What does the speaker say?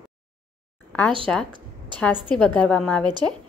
આ શાક છાશથી વઘારવામાં આવે છે.